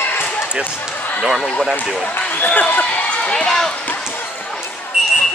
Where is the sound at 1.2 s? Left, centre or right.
Centre.